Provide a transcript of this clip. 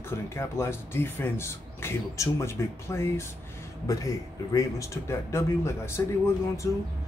Couldn't capitalize. The defense gave up too much big plays. But hey, the Ravens took that W like I said they was going to.